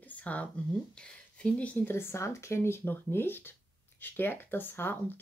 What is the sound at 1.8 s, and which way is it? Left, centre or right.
Speech, left.